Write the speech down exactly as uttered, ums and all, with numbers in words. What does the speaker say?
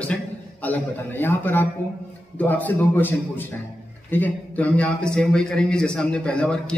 Percent अलग बताना है। यहाँ पर आपको दो आपसे दो क्वेश्चन पूछ रहे हैं, ठीक है। तो हम यहाँ पे सेम वही करेंगे जैसा हमने पहला वर्क किया।